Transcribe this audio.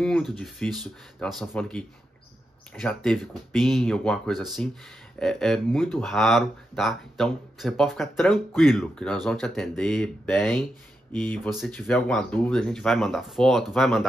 Muito difícil, tem uma sanfona que já teve cupim, alguma coisa assim, é muito raro, tá? Então você pode ficar tranquilo que nós vamos te atender bem. E você tiver alguma dúvida, a gente vai mandar foto, vai mandar.